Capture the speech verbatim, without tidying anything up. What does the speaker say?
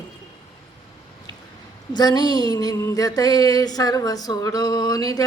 जनी निंद्यते सर्व सोडोनि.